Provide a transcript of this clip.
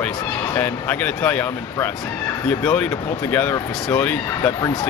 And I gotta tell you, I'm impressed. The ability to pull together a facility that brings